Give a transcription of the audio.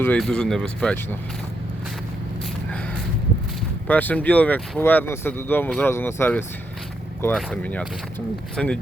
Дуже і дуже небезпечно. Першим ділом, як повернуся додому, зразу на сервіс колеса міняти. Це не